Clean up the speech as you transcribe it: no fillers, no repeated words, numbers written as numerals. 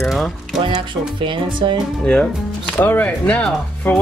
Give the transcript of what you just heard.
Huh? Or an actual fan inside. Yep. All right, now for